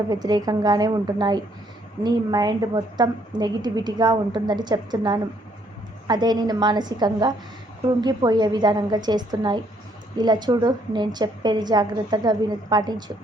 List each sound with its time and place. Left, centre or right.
0.1 s a woman's voice: centre